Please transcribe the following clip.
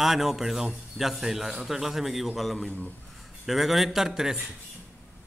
Ah, no, perdón. Ya sé, en la otra clase me equivoco en lo mismo. Le voy a conectar 13.